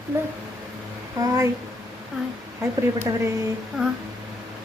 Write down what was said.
Hi hi പ്രിയപ്പെട്ടവരെ.